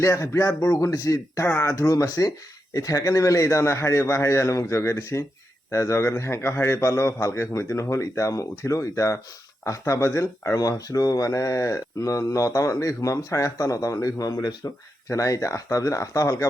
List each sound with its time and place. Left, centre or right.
0.0 s speech: left
1.5 s speech: left
1.9 s speech: left
10.6 s speech: left